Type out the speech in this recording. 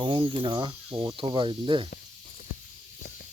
경운기나 뭐 오토바이인데.